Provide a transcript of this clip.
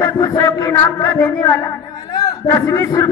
कुछ 100 के इनाम का देने वाला, 10-20।